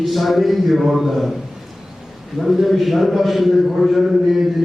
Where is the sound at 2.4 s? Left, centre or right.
Centre.